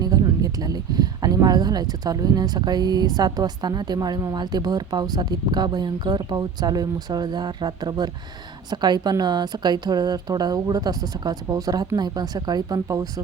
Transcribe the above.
घालून घेतलेले आणि माळ घालायचं चालू आहे. आणि सकाळी 7 वाजता ना ते माळी मामा ते भर पावसात, इतका भयंकर पाऊस चालू आहे मुसळधार रात्रभर. सकाळी पण सकाळी थोडं थोडा उघडत असतं, सकाळचा पाऊस राहत नाही, पण सकाळी पण पाऊस.